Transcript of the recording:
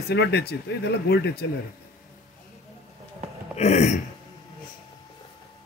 Silver touch ಇತ್ತು, ಇದೆಲ್ಲ gold ಟಚಲ್ಲೇ ಇರುತ್ತೆ.